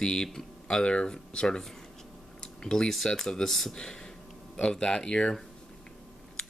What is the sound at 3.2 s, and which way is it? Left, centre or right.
Speech, centre.